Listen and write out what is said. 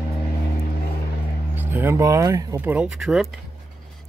Stand by. Hope I don't trip.